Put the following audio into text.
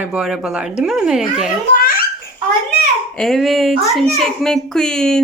Bu arabalar, değil mi Ömer Ege? Anne. Evet, Şimşek McQueen.